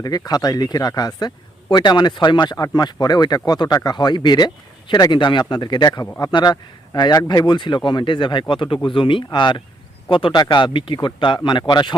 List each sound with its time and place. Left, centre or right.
0.0 s speech: left
1.7 s speech: left
10.1 s speech: left